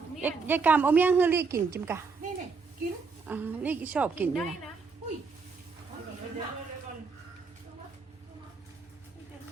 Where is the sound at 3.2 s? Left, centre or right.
Centre.